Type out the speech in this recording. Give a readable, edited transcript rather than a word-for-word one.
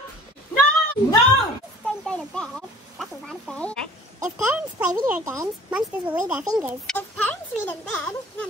No! No! Don't go to bed. That's what I say. If parents play video games, monsters will eat their fingers. If parents read in bed, then